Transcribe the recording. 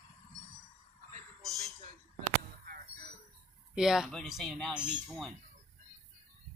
I bet the more Mentos you put though, the higher it goes. Yeah. I'm putting the same amount in each one.